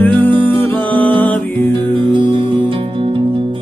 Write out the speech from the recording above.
To love you.